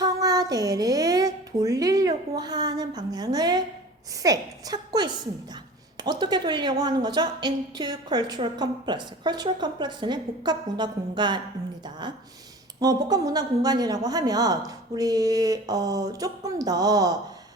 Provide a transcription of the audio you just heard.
청와대를 돌리려고 하는 방향을 seek, 찾고 있습니다. 어떻게 돌리려고 하는 거죠? Into cultural complex. Cultural complex는 복합 문화 공간입니다. 복합 문화 공간이라고 하면 우리 조금 더